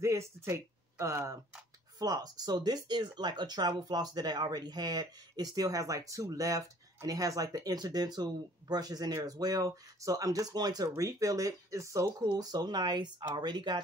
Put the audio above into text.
This to take floss. So this is like a travel floss that I already had. It still has like two left, and it has like the interdental brushes in there as well. So I'm just going to refill it. It's so cool, so nice. I already got